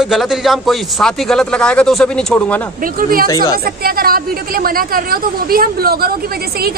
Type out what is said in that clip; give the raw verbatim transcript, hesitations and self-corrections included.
गलत इल्जाम कोई साथी गलत लगाएगा तो उसे भी नहीं छोड़ूंगा ना। बिल्कुल भी हम समझ सकते हैं, अगर आप वीडियो के लिए मना कर रहे हो तो वो भी हम ब्लॉगरों की वजह से ही।